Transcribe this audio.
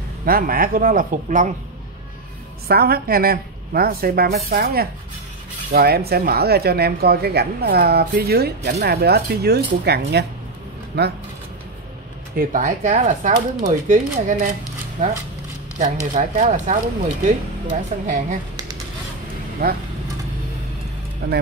Đó, mã của nó là Phục Long 6H nha anh em. Đó, size 3m6 nha. Rồi em sẽ mở ra cho anh em coi cái rãnh phía dưới, rãnh ABS phía dưới của cần nha. Đó. Thì tải cá là 6 đến 10 kg nha các anh em. Đó. Cần thì tải cá là 6 đến 10 kg của bản sân hàng ha. Đó. Anh em.